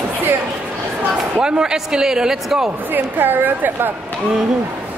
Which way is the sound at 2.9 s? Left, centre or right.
Right.